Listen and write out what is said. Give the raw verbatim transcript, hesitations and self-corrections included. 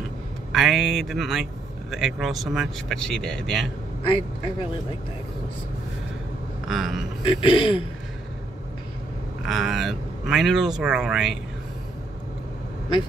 I didn't like the egg roll so much, but she did, yeah? I, I really like the egg rolls. Um, uh, my noodles were all right. My